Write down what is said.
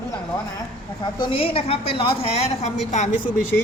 ดูหลังล้อนะครับ ตัวนี้นะครับเป็นล้อแท้นะครับ มีตามิตซูบิชิ